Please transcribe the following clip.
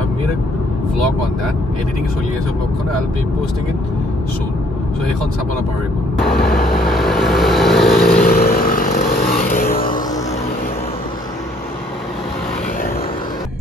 Made a vlog on that. Editing চলি আছে ভ্লগখন, I'll be posting it soon. So সেইখন চাব নাপাহৰিব।